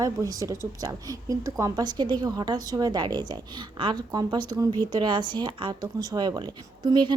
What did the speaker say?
বসেছিল চুপচাপ, কিন্তু কম্পাসকে দেখে হঠাৎ সবাই দাঁড়িয়ে যায়। আর কম্পাস তখন ভিতরে আসে, আর তখন সবাই বলে, তুমি এখানে।